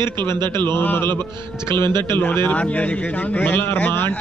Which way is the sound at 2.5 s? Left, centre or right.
Left.